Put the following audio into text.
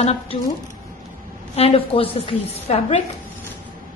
Up too, and of course the sleeves fabric.